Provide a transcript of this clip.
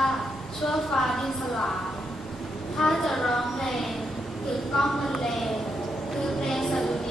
ชั่วฟ้าดินสลาย ถ้าจะร้องเพลงกึกก้องบรรเลง คือเพลงสดุ